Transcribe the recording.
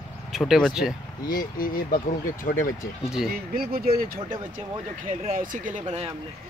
छोटे बच्चे। ये बकरों के छोटे बच्चे। जी बिल्कुल, जो ये छोटे बच्चे वो जो खेल रहा है उसी के लिए बनाया हमने।